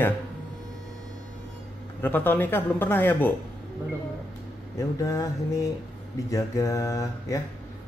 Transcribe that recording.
Ya. Berapa tahun nikah belum pernah ya, Bu? Belum. Ya udah, ini dijaga ya.